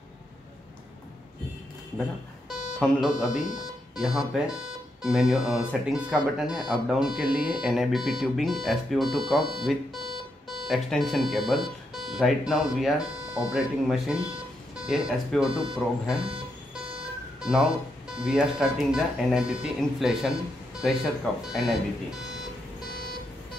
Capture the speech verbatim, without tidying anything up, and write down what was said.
बराबर। हम लोग अभी यहाँ पे मेन्यू सेटिंग्स का बटन है अप डाउन के लिए, N I B P tubing, S P O two cuff with extension cable. Right now we are operating machine, ये S P O two probe है। Now we are starting the N I B P inflation pressure cuff N I B P.